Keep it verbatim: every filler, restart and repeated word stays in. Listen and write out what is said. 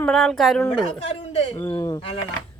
നമ്മുടെ ആൾക്കാരുണ്ട്. ആൾക്കാരുണ്ട്. ഉം. നല്ലോണം.